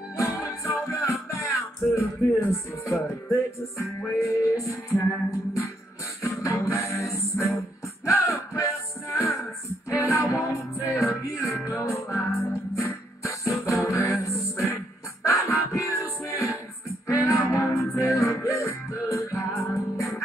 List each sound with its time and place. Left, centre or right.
0.2 s music: left
6.2 s music: left